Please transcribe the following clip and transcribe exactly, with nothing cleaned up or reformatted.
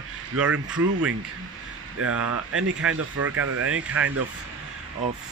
You are improving uh, any kind of workout, any kind of, of.